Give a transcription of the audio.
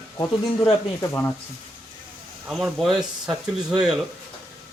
কতদিন ধরে আপনি এটা বানাচ্ছেন? আমার বয়স 47 হয়ে গেল।